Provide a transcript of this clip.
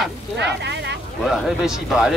来来来。无啦，彼买400。